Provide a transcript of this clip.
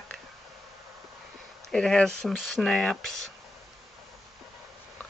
It has some snaps.